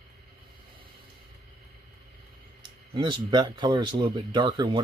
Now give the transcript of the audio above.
And this back color is a little bit darker than what